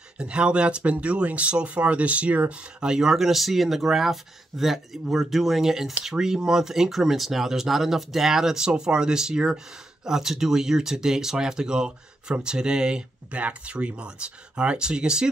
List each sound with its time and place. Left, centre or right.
0.2 s speech: centre